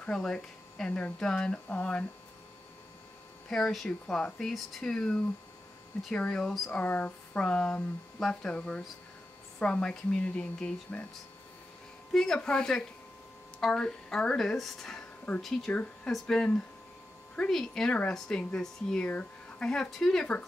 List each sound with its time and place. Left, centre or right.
0.0 s speech: centre
3.4 s speech: centre
12.1 s speech: centre
16.1 s speech: centre
17.5 s speech: centre
19.7 s speech: centre